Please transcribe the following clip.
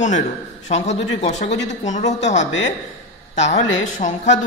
15। সংখ্যা দুটির গসাগু যদি 15 হতে হবে, তাহলে সংখ্যা।